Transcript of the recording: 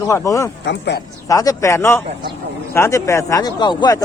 หอดบ่ 38 38เนาะ38 39กล้วย